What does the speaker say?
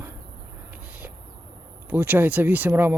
Получається 8 рамок.